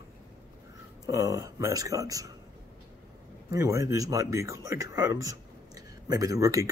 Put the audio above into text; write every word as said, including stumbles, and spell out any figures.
uh, mascots. Anyway, these might be collector items. Maybe the rookie.